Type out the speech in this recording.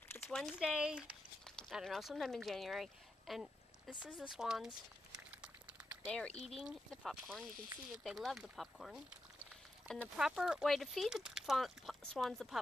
It's Wednesday, I don't know, sometime in January, and this is the swans. They are eating the popcorn. You can see that they love the popcorn. And the proper way to feed the swans the popcorn.